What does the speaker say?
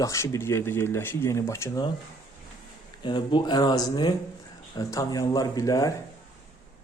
Yaxşı bir yerdə yerləşir Yeni Bakının. Yəni bu ərazini tanıyanlar bilər.